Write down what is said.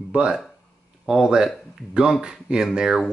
But all that gunk in there